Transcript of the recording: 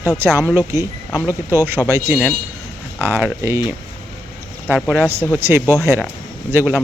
এটা হচ্ছে আমলকি, আমলকি তো সবাই চিনেন। আর এই তারপরে আসছে হচ্ছে এই বহেরা, যেগুলো।